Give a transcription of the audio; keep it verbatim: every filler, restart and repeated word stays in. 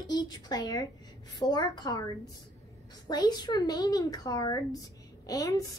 Each player four cards. Place remaining cards and